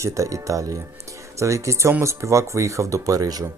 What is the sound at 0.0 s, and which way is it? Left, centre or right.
Speech, right.